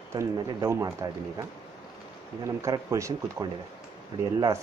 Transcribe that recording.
ತಂದ ಮೇಲೆ ಡೌನ್ ಮಾಡ್ತಾ ಇದ್ದೀನಿ. ಈಗ ನಮ್ಮ ಕರೆಕ್ಟ್ ಪೊಸಿಷನ್ ಕೂತ್ಕೊಂಡಿದೆ ನೋಡಿ ಎಲ್ಲ.